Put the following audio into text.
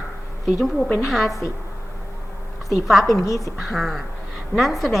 สีชมพูเป็น 50 สีฟ้าเป็น 25 นั่นแสด